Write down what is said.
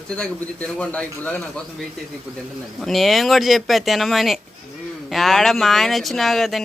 వచ్చేదాకా బుజ్జి తినకుండా ఇప్పుడు దాకా నా కోసం వెయిట్ చేసి ఇప్పుడు తింటున్నాను. నేను కూడా చెప్పా తినమని. ఆడ మా ఆయన వచ్చినా కదా.